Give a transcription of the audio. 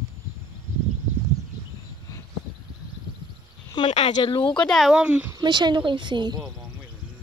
มันอาจจะรู้ก็ได้ว่าไม่ใช่นกอินทรี พ่อมองไม่เห็น